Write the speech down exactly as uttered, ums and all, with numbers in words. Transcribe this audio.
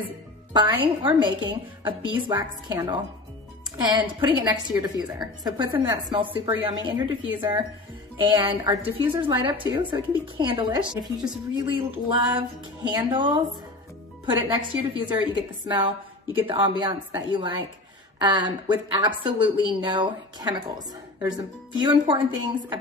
Buying or making a beeswax candle and putting it next to your diffuser. So put something that smells super yummy in your diffuser, and our diffusers light up too, so it can be candleish. If you just really love candles, put it next to your diffuser, you get the smell, you get the ambiance that you like, um, with absolutely no chemicals. There's a few important things.